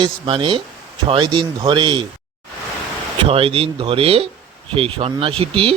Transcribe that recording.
মানে 6 দিন ধরে, 6 দিন ধরে সেই সন্ন্যাসীটি।